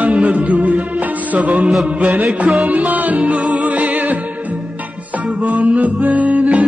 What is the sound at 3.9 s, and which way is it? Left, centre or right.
Music, right.